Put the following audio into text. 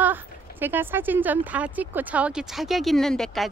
제가 사진 좀 다 찍고 저기 자격 있는 데까지.